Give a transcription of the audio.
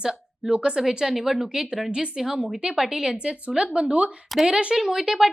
लोकसभेच्या निवडणुकीत रणजितसिंह मोहिते पाटील यांचे चुलत बंधू धैर्यशील मोहिते पाटील.